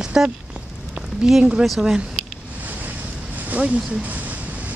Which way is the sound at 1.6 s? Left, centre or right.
Centre.